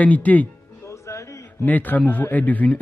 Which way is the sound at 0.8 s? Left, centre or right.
Left.